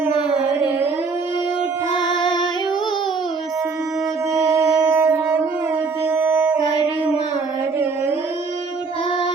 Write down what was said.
मार उठायो, सूद सूद कर मार।